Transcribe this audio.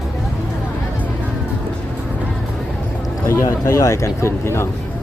ทยอยทยอยกันขึ้นพี่น้อง